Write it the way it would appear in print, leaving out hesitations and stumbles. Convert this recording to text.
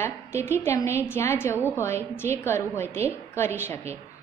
તેથી તેમને જ્યાં જવું હોય, જે કરવું હોય તે કરી શકે.